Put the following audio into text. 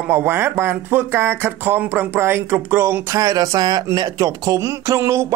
ឱវាទបានធ្វើការខិតខំប្រឹងប្រែងគ្រប់គ្រងថែរក្សាអ្នកជាប់ឃុំក្នុងនោះ។